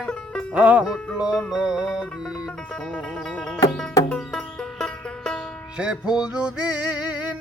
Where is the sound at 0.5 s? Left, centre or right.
Right.